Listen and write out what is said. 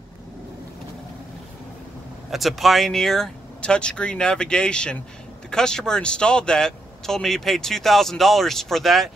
That's a Pioneer touchscreen navigation. The customer installed that, told me he paid $2,000 for that.